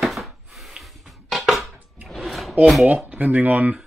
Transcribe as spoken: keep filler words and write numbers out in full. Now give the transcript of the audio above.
Or more, depending on